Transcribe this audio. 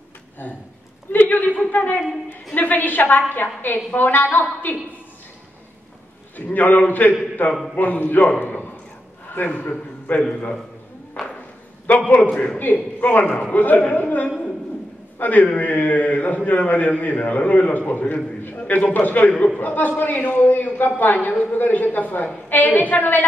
Ni chiudi i funtanelli, ni finisci a pacchia e bonanotti! Signora Lucetta, buongiorno. Sempre più bella. Don Filippino, sì. Comu annamu? Cosa dice? Ma ditemi, la signora Mariannina, la novella sposa, che dice? E don Pasqualino che fa? Don Pasqualino è in campagna per sbrigare certi affari. E mentri a novella